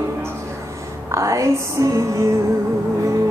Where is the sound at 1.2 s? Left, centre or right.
Right.